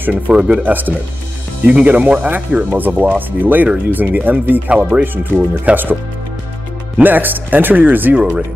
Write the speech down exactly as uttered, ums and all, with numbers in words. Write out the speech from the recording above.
For a good estimate. You can get a more accurate muzzle velocity later using the M V calibration tool in your Kestrel. Next, enter your zero range.